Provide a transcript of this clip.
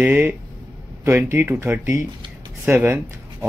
Day 20 to 37.